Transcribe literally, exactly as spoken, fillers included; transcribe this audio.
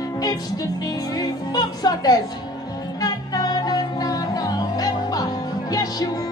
It's the new Boom Sundays. Na na na na na. Remember, yes you.